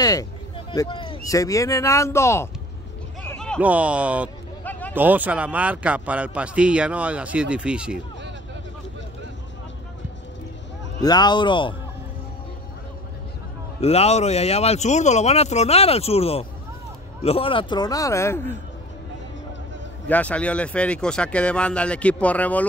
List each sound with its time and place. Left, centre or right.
0.0 s a sound: centre
1.2 s a man's voice: centre
3.3 s a sound: centre
3.6 s a man's voice: centre
4.6 s a sound: centre
4.9 s a man's voice: centre
11.0 s speech: centre
13.7 s a man's voice: left; by 18.6 s centre
20.1 s a man's voice: centre